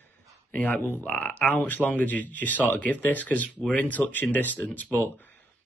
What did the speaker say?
And you're like, well, how much longer do you sort of give this? Because we're in touching distance, but